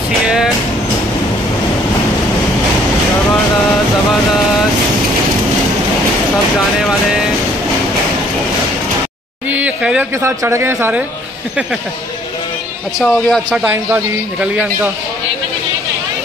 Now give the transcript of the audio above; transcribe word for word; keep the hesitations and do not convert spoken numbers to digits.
है, ज़बरदस्त ज़बरदस्त, सब जाने वाले हैं जी, खैरियत के साथ चढ़ गए हैं सारे। अच्छा हो गया, अच्छा टाइम था जी, निकल गया इनका।